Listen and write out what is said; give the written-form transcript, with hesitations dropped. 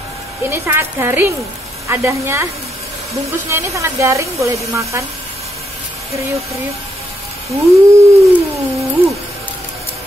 Ini sangat garing adahnya. Bungkusnya ini sangat garing, boleh dimakan. Kriuk-kriuk.